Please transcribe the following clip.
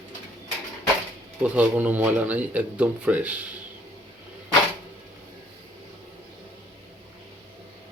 কোথাও কোনো ময়লা নাই, একদম ফ্রেশ।